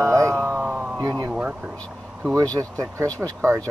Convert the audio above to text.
Union workers? Who is it that Christmas cards